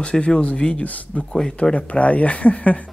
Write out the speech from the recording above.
Você vê os vídeos do corretor da praia.